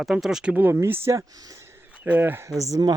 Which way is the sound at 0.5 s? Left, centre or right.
Right.